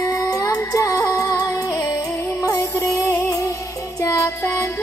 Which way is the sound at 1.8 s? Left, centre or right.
Left.